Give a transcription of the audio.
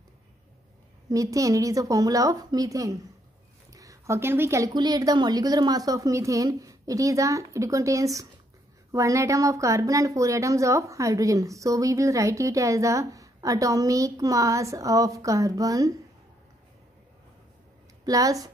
Methane. It is the formula of methane. How can we calculate the molecular mass of methane? It contains one atom of carbon and 4 atoms of hydrogen. So we will write it as the atomic mass of carbon plus